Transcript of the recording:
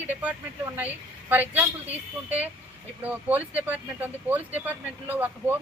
డిపార్ట్మెంట్లు ఉన్నాయి. For example తీసుకుంటే ఇప్పుడు పోలీస్ డిపార్ట్మెంట్ ఉంది. పోలీస్ డిపార్ట్మెంట్లో ఒక హోమ్